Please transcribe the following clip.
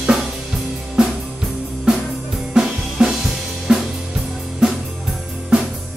(no speech)